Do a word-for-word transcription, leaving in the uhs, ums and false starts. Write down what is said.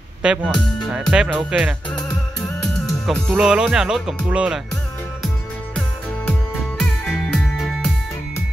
Tép không ạ? Đấy, tép này ok này. Cổng tuner lốt nha, lốt cổng tuner này.